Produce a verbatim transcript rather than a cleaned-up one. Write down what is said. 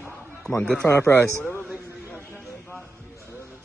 Come on, good final price.